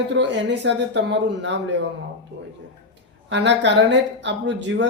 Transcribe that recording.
મિત્રો, એની સાથે તમારું નામ લેવામાં આવતું હોય છે. આના કારણે જ આપણું જીવન.